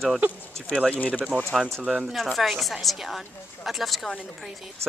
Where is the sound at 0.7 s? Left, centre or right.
Left.